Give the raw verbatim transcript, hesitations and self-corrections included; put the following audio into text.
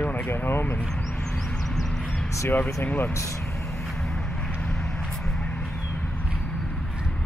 When I get home and see how everything looks.